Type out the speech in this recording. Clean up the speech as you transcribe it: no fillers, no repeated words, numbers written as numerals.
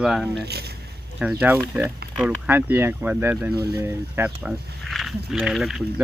અને હવે જવું છે થોડુંક ખાંચી આંકવા દાદાનું, ઓલે 4-5 એટલે લગભગ.